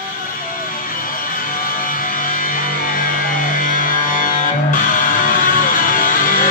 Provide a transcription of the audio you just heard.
(no speech)